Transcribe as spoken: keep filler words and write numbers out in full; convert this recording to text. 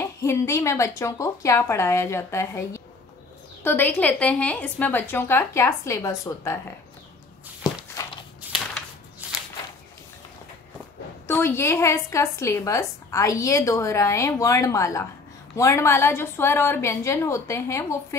हिंदी में बच्चों को क्या पढ़ाया जाता है। तो देख लेते हैं इसमें बच्चों का क्या सिलेबस होता है। तो ये है इसका सिलेबस। आइए दोहराएं। वर्णमाला। वर्णमाला जो स्वर और व्यंजन होते हैं वो फिर।